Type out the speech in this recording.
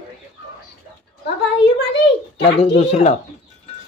बाबा, ही मला. लाव, दुसरं लाव.